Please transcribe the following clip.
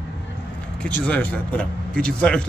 Kicsit zajos lett, uram. Kicsit zajos.